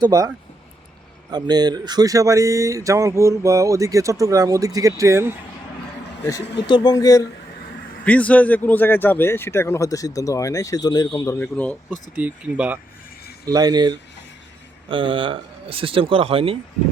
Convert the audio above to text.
বা আপনার সরিষাবাড়ি, জামালপুর বা ওদিকে চট্টগ্রাম ওদিক থেকে ট্রেন উত্তরবঙ্গের ব্রিজ হয়ে যে কোনো জায়গায় যাবে সেটা এখনও হয়তো সিদ্ধান্ত হয় নাই, সেজন্য এরকম ধরনের কোনো প্রস্তুতি কিংবা লাইনের সিস্টেম করা হয়নি।